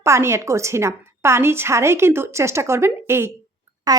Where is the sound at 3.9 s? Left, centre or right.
Right.